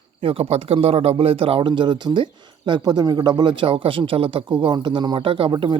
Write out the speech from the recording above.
ఈ యొక్క పథకం ద్వారా డబ్బులు అయితే రావడం జరుగుతుంది. లేకపోతే మీకు డబ్బులు వచ్చే అవకాశం చాలా తక్కువగా ఉంటుందన్నమాట. కాబట్టి మీరు.